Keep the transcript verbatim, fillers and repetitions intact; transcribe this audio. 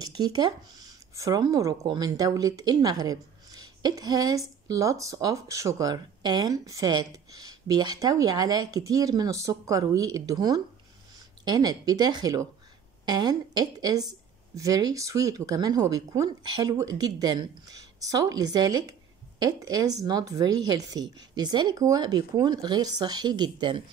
الكيكة، from Morocco، من دولة المغرب. It has lots of sugar and fat، بيحتوي على كتير من السكر والدهون، in it، بداخله، and it is very sweet، وكمان هو بيكون حلو جدا. So لذلك it is not very healthy، لذلك هو بيكون غير صحي جدا.